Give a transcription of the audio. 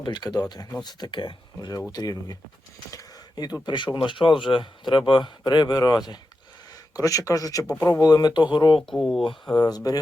Кидати. Ну, це таке, вже утрірую. І тут прийшов наш час, вже треба прибирати. Коротше кажучи, попробували ми того року зберігати.